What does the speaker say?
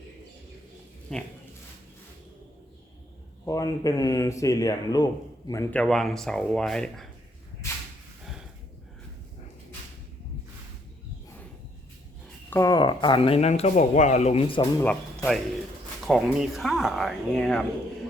เนี่ย เพราะมันเป็นสี่เหลี่ยมรูปเหมือนจะวางเสาไว้ ก็อ่านในนั้นเขาบอกว่าหลุมสำหรับใส่ ของมีค่าอย่างเงี้ยครับ